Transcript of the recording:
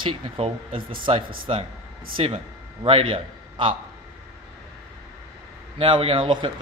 Technical is the safest thing. 7, radio, up. Now we're going to look at